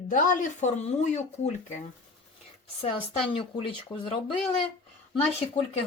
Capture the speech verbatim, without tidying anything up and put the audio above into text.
Далі формую кульки. Все, останню кулечку зробили. Наші кульки.